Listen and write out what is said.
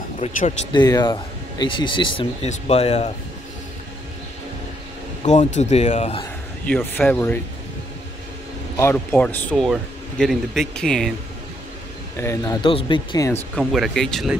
Recharge the AC system is by going to the your favorite auto part store, getting the big can, and those big cans come with a gauge.